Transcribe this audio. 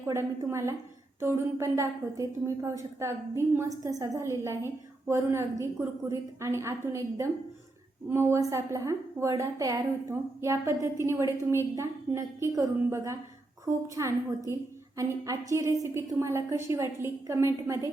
वडा मी तुम्हाला तोडून पण दाखवते. तुम्ही पाहू शकता, अगदी मस्त असा झालेला आहे. वरून अगदी कुरकुरीत आणि आतून एकदम मऊ असा आपला हा वडा तयार होतो. या पद्धतीने वडे तुम्ही एकदा नक्की करून बघा, खूप छान होतील. आणि आजची रेसिपी तुम्हाला कशी वाटली कमेंटमध्ये.